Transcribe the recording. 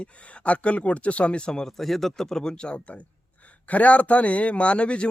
अक्कलकोटचे स्वामी समर्थ हे दत्तप्रभूंचे अवतार आहेत. खऱ्या अर्थाने मानवी जीवन.